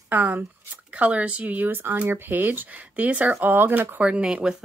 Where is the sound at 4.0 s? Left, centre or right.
Centre.